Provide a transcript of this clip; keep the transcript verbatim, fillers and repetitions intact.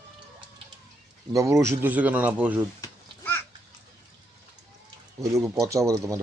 বাবুর ওষুধ দিচ্ছে কেন না ওষুধ? ওইরকম পচা বলে তোমার।